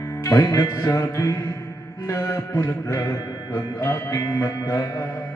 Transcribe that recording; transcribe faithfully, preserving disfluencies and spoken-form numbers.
May nagsabi na bulag raw ang aking mata.